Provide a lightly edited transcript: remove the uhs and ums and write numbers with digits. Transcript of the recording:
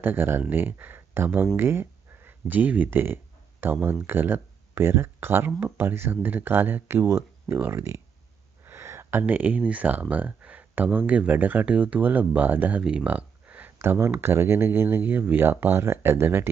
කරන්නේ තමන්ගේ ජීවිතේ තමන් කළ පෙර කර්ම පරිසම් දෙන කාලයක් කිව්වොත් නිවැරදි. අන්න ඒ නිසාම තමන්ගේ වැඩ කටයුතු වල බාධා වීමක්, තමන් කරගෙන ගෙන ගිය ව්‍යාපාර ඇද.